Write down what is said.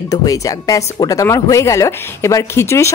হয়ে যাক। ব্যাস, ওটা তো আমার হয়ে গেল। এবার খিচুড়ি।